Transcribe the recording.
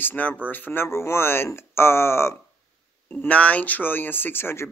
Numbers. For number one, 9 trillion 600.